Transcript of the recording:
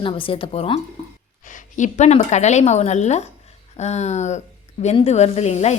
நம்ம சேர்த்த போகிறோம். இப்போ நம்ம கடலை மாவு நல்லா வெந்து வருது இல்லைங்களா?